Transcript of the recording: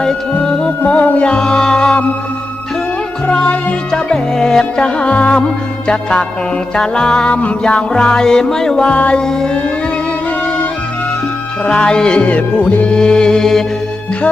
ทุกโมงยาม ถึงใครจะแบกจะหาม จะกักจะลามอย่างไรไม่ไหว ใครผู้ดี